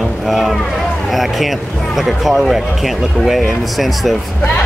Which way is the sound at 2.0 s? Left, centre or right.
Centre.